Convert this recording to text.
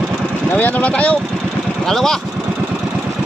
Binawian naman tayo. Pangalawa.